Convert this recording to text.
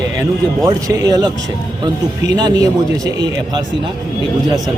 એનું જે બોર્ડ છે એ અલગ છે, પરંતુ ફીના નિયમો જે છે એ એફઆરસીના એ ગુજરાત સરકાર.